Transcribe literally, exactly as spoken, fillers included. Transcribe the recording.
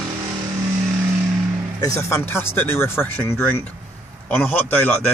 It's a fantastically refreshing drink. On a hot day like this,